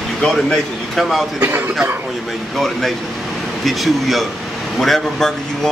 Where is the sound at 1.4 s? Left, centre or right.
Right.